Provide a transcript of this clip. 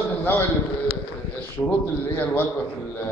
النوع اللي الشروط اللي هي الواجبة في.